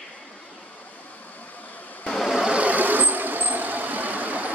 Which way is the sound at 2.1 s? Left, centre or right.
Centre.